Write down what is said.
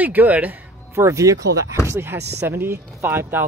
Pretty good for a vehicle that actually has 75,000